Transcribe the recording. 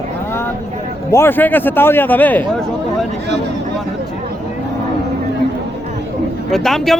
বয়স হয়ে গেছে, তাও দেওয়া যাবে। দাম কেমন?